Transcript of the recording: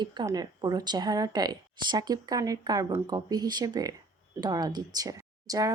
খানের পুরো চেহারাটাই শাকিব খানের কার্বন কপি হিসেবে ধরা দিচ্ছে। যারা।